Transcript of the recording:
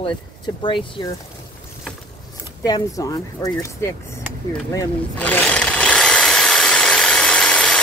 To brace your stems on, or your sticks, your limbs, whatever.